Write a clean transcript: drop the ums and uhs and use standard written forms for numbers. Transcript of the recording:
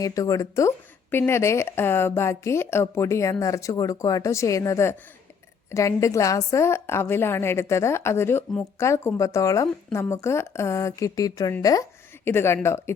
ഇട്ട് കൊടുത്തു. പിന്നെ അതേ ബാക്കി പൊടി ഞാൻ നിറച്ച് കൊടുക്കുക കേട്ടോ ചെയ്യുന്നത്. 2 ഗ്ലാസ് അവിലാണ് എടുത്തത്. അതൊരു 3/4 കുമ്പത്തോളം നമുക്ക് കിട്ടിയിട്ടുണ്ട്. ഇത് കണ്ടോ?